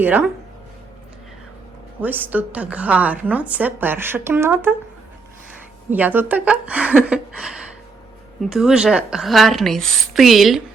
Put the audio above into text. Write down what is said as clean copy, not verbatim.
Ось тут так гарно. Це перша кімната. Я тут така. Дуже гарний стиль.